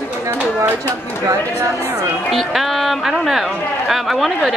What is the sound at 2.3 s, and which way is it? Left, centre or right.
Speech, centre.